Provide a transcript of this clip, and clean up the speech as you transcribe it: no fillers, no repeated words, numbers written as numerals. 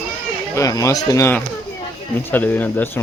મસ્ત ના મનસા દેવીના દર્શન.